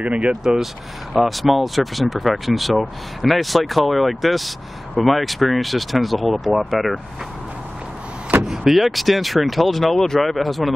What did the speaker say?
You're going to get those small surface imperfections. So a nice light color like this, with my experience, just tends to hold up a lot better. The X stands for Intelligent All-Wheel Drive. It has one of the